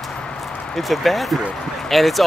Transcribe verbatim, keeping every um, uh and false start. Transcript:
It's a bathroom. And it's